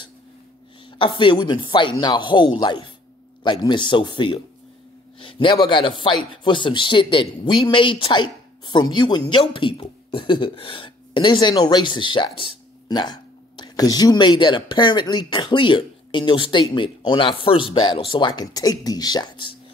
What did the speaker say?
I feel we've been fighting our whole life, like Miss Sophia. Now I gotta fight for some shit that we made tight from you and your people. And this ain't no racist shots. Nah. Cause you made that apparently clear in your statement on our first battle, so I can take these shots.